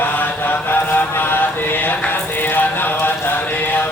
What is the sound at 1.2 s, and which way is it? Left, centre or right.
Mantra, left.